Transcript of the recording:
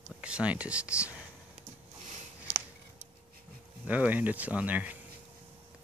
Like scientists. Oh, and it's on there.